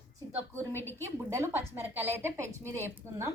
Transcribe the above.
చింతకూరు మిటికి బుడ్డలు పచ్చిమిరపకాయలు అయితే పెంచి మీద వేపుకుందాం.